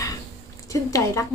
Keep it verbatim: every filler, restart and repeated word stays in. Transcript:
ชื่นใจรัก